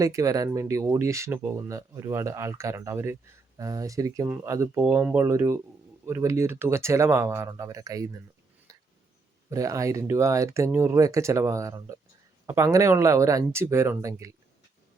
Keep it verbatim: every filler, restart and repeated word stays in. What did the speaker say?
ലേക്ക് വരാൻ വേണ്ടി ഓഡീഷന് പോകുന്ന ഒരുപാട് ആൾക്കാരുണ്ട്. അവർ ശരിക്കും അത് പോകുമ്പോഴൊരു ഒരു വലിയൊരു തുക ചിലവാകാറുണ്ട് അവരുടെ കയ്യിൽ നിന്ന്. ഒരു ആയിരം രൂപ, ആയിരത്തി അഞ്ഞൂറ് രൂപയൊക്കെ ചിലവാകാറുണ്ട്. അപ്പം അങ്ങനെയുള്ള ഒരു അഞ്ച് പേരുണ്ടെങ്കിൽ.